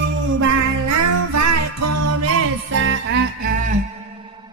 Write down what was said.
O bailão vai começar.